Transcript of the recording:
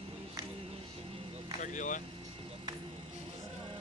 Как дела?